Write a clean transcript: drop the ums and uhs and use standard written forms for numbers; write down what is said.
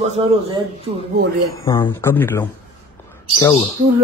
रोजे झूठ बोल रहे हैं। हाँ, कब निकला हूँ? क्या हुआ? तू।